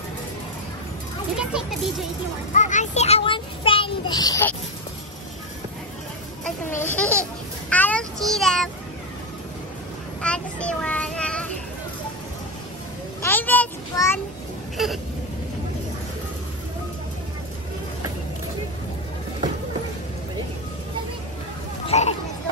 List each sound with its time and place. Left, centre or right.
1.4 s a child's voice: centre
2.5 s a child's voice: left; by 4.6 s centre
6.4 s a child's voice: centre
10.2 s a child's voice: centre
13.2 s a child's voice: centre
21.8 s hubbub: left